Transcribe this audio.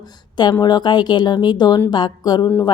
त्यामुळं काय केलं मी, दोन भाग करून.